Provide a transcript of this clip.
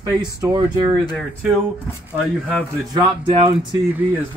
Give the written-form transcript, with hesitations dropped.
Space storage area there too. You have the drop down TV as